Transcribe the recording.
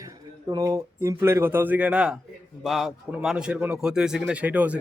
কোনো এমপ্লয়ির কথাও জিগায় না, বা কোনো মানুষের কোনো ক্ষতি হয়েছে কিনা সেটাও।